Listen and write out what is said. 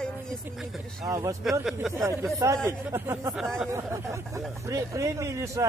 Если не пришли. А, восьмерки не ставите, стабиль? Не ставим. Премии лишаем.